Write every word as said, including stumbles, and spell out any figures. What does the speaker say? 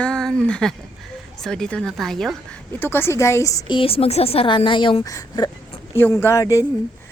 So dito na tayo. Ito kasi guys is magsasara na yung yung garden.